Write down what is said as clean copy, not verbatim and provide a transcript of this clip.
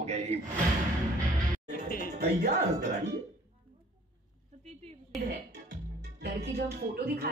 तैयार होकर आइए। है। डर की जब फोटो दिखा।